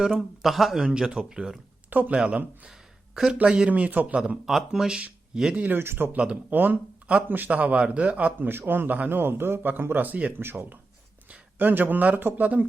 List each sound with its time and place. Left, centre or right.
0.1 s speech: centre
0.8 s speech: centre
1.9 s speech: right
2.1 s a man's voice: centre
3.4 s speech: centre
3.7 s a man's voice: right
4.4 s speech: centre
5.7 s a man's voice: right
6.1 s a man's voice: right
6.5 s a man's voice: right
8.4 s a man's voice: right
10.3 s a man's voice: right